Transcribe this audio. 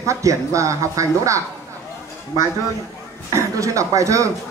Phát triển và học hành đỗ đạt. Bài thơ, tôi xin đọc bài thơ.